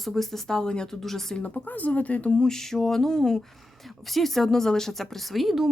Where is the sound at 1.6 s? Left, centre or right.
Left.